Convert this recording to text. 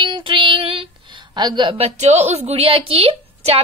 ट्रिंग। बच्चों, उस गुड़िया की।